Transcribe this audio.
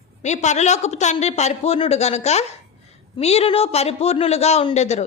మీ పరలోకపు తండ్రి పరిపూర్ణుడు గనుక మీరును పరిపూర్ణులుగా ఉండెదరు.